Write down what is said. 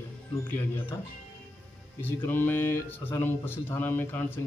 लूट लिया गया था। इसी क्रम में सासाराम मुफस्सिल थाना में कांड।